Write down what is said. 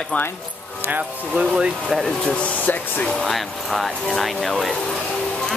Like mine? Absolutely. That is just sexy. I am hot and I know it.